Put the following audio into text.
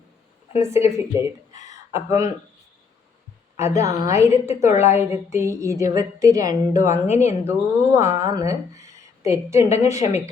മനസ്സിൽ ഫീൽ ചെയ്ത്. അപ്പം അത് 1922 അങ്ങനെ എന്തോ ആണ്, തെറ്റുണ്ടെങ്കിൽ ക്ഷമിക്കണം.